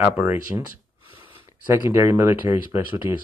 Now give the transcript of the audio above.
Operations. Secondary military specialty is